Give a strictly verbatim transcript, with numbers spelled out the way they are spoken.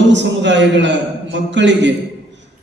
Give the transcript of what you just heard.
ಸಮುದಾಯಗಳ ಮಕ್ಕಳಿಗೆ.